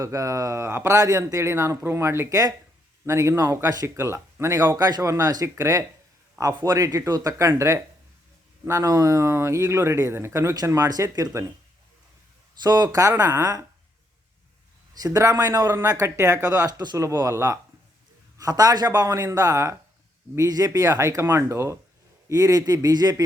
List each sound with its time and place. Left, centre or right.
0.0 s speech: right
3.8 s speech: right
4.8 s a man's voice: right
10.7 s a man's voice: right
11.3 s speech: right
12.6 s a man's voice: right
15.0 s a man's voice: right
15.9 s a man's voice: right
17.0 s a man's voice: right
21.2 s speech: right
22.3 s a man's voice: right